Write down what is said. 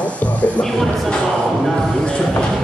You wanted something.